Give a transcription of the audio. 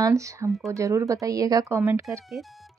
हमको ज़रूर बताइएगा कमेंट करके।